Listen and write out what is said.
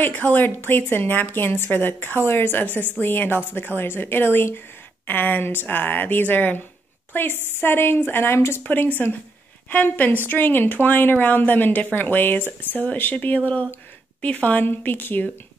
Colored plates and napkins for the colors of Sicily and also the colors of Italy. And these are place settings, and I'm just putting some hemp and string and twine around them in different ways, so it should be fun, be cute.